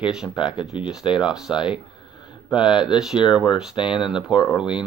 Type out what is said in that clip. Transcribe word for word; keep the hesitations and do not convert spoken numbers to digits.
Vacation package. We just stayed off site. But this year we're staying in the Port Orleans.